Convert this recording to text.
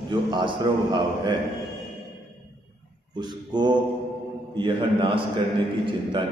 जो आश्रव भाव है उसको यह नाश करने की चिंता।